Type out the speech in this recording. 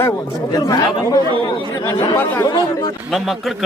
ನಮ್ಮ ಮಕ್ಕಳು.